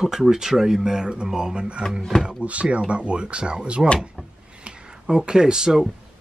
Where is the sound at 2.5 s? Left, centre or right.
Right; by 5.9 s centre.